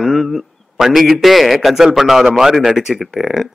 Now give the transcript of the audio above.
பண்ணிக்கிட்டே கன்சல்ட் பண்ணாத மாதிரி நடிச்சுக்கிட்டு.